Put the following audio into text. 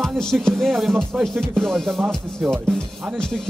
Ein Stückchen näher, wir haben noch zwei Stücke für euch, dann war's das für euch. Ein Stückchen.